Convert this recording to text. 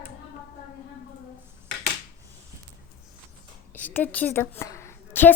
İşte çizdim.